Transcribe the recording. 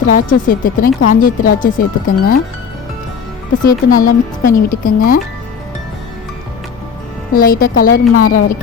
திராட்சை சேர்த்துக்கிறேன். காஞ்ச திராட்சை சேர்த்துக்கோங்க. இப்போ சேர்த்து நல்லா மிக்ஸ் பண்ணி விட்டுக்கோங்க. லைட்டாக கலர் மாறுற வரைக்கும்.